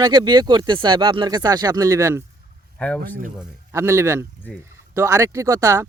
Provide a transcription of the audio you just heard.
আপনাকে বিয়ে করতে চায় বা আপনার কাছে আসে, আপনি নেবেন? হ্যাঁ, অবশ্যই নেবো আমি। আপনি নেবেন? জি। তো আরেকটি কথা।